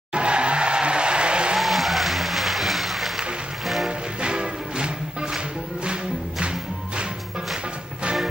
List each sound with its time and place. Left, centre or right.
0.1 s music: right
1.6 s applause: centre
3.6 s music: centre
4.2 s music: right